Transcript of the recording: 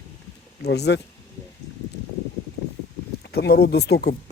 Ваш зять? Та народу столько.